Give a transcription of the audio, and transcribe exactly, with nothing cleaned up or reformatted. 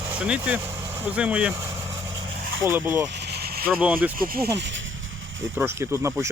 Пшениці озимої. Поле було зроблено дископлугом. І трошки тут на початку.